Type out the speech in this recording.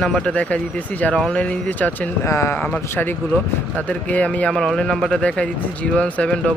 নাম্বারটা দেখা দিতেছি। যারা অনলাইনে নিতে চাচ্ছেন আমার শাড়িগুলো, তাদেরকে আমি আমার অনলাইন নাম্বারটা দেখাই দিতেছি, 017।